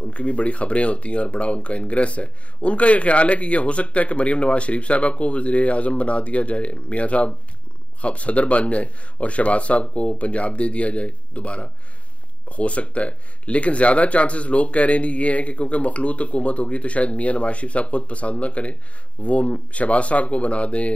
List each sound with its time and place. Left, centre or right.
0.0 s speech: left